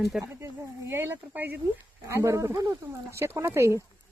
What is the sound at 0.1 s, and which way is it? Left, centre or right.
Speech, centre.